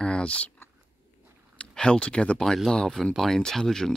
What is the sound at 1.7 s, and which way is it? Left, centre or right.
Speech, centre.